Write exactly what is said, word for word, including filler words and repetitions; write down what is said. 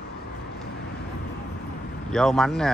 Vô mánh nè.